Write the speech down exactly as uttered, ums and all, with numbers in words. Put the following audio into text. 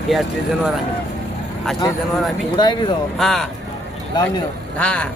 हे असले जनावर आम्ही असले जनावर आम्ही उडाय बी जाऊ. हा. लावणी. हा.